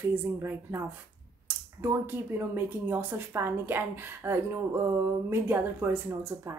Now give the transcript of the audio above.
Facing right now. Don't keep making yourself panic and make the other person also panic.